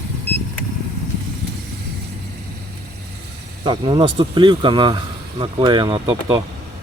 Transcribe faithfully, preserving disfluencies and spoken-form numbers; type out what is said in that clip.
Так, ну у нас тут плівка на, наклеєна, тобто.